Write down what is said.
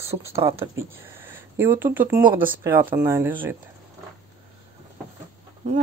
Субстрата пить. И вот тут морда спрятанная лежит. Ну,